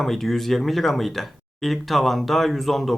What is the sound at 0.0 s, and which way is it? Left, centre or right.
Speech, centre.